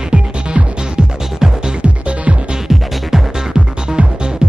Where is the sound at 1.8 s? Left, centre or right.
Right.